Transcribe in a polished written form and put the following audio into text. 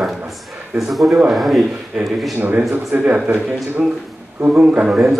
あります。でそこではやはり歴史の連続性であったり建築文化の連続。